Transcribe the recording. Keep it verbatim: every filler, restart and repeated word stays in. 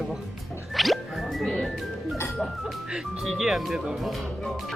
기괴한데 너무?